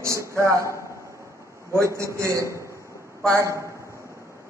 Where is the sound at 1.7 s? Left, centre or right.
Right.